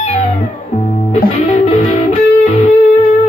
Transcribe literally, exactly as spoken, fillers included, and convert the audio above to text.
(no speech)